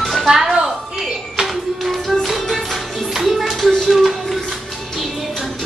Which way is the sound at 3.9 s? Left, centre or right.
Centre.